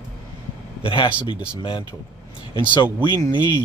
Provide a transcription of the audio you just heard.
It has to be dismantled. And so we need